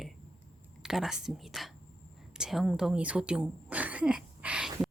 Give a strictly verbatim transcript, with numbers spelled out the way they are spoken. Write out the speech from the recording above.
깔았습니다. 제 엉덩이 소듈.